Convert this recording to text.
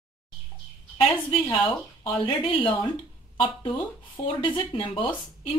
As we have already learned up to 4-digit numbers in